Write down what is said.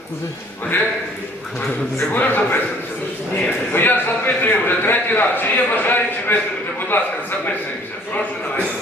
Олег? Не будемо записуватися? Ні. Ну я запитую вже третій раз, чи є бажаючі виступити? Будь ласка, записуємося. Прошу на виступ.